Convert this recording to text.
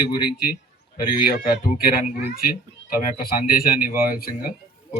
గురించి మరియు ఈ యొక్క 2K run గురించి తమ యొక్క సందేశాన్ని ఇవ్వవలసిందిగా.